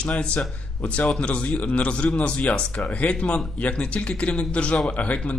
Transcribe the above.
Починається оця от нерозривна зв'язка. Гетьман як не тільки керівник держави, а гетьман.